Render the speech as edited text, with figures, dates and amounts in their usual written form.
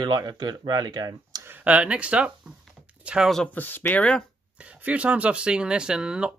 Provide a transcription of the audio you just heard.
Like a good rally game. Next up, Tales of Vesperia. A few times I've seen this and not